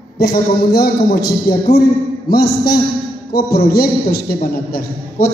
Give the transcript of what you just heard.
Ri qacomunidad como Chipiacul más ta k'o proyectos xkeb'anataj. K'o.